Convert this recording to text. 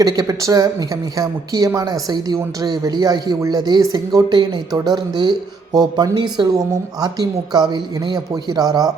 கிடைக்கப்பெற்ற மிக மிக முக்கியமான செய்தி ஒன்று வெளியாகி உள்ளது. செங்கோட்டையனை தொடர்ந்து ஓ பன்னீர்செல்வமும் அதிமுகவில் இணைய போகிறாரா?